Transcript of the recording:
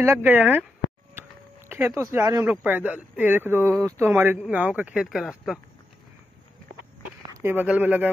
लग गया है। खेतों से जा रहे हैं हम लोग पैदल। ये देखो दोस्तों हमारे गांव का खेत का रास्ता, ये बगल में लगा है।